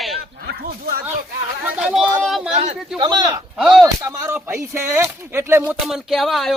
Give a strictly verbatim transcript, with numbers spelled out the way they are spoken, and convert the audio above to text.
આઠું જો આ તો આખો દાડો મારી બેટી કમા, હા. તમારો ભાઈ છે એટલે હું તમને કહેવા આવ્યો.